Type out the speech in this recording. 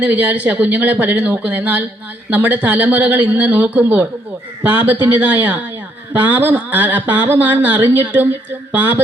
വിചാരിച്ച കുഞ്ഞുങ്ങളെ പലരും നോക്കുന്നത്. എന്നാൽ നമ്മുടെ തലമുറകൾ ഇന്ന് നോക്കുമ്പോൾ പാപത്തിന്റെതായ പാപമാണെന്ന് അറിഞ്ഞിട്ടും പാപ.